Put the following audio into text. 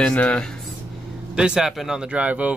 And this happened on the drive over.